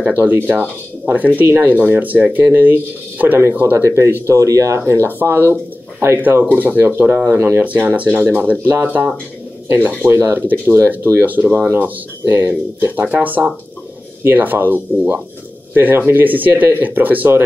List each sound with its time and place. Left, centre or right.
0.0 s speech: right
3.7 s speech: right
4.3 s speech: right
7.6 s speech: right
12.4 s speech: right
12.9 s speech: right